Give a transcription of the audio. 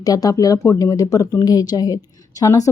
ते आता आपल्याला फोडणीमध्ये परतून घ्यायचे आहेत. छान असं.